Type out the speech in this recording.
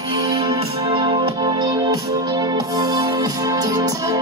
(no speech)